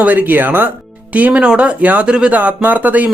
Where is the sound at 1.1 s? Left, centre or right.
Right.